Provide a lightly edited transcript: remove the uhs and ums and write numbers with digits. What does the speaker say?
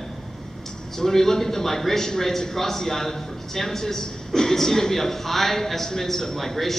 So when we look at the migration rates across the island for Catamitus, you can see that we have high estimates of migration.